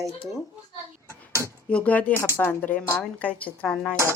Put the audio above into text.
ಆಯಿತು. ಯುಗಾದಿ ಹಬ್ಬ ಅಂದರೆ ಮಾವಿನಕಾಯಿ ಚಿತ್ರಾನ್ನ.